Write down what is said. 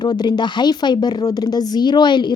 ಇರೋದ್ರಿಂದ, high fibre ಇರೋದ್ರಿಂದ, zero oil.